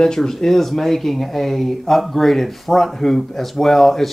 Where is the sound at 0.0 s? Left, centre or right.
Centre.